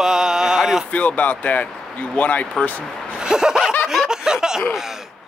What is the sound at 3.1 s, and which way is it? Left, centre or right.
Laughter, centre.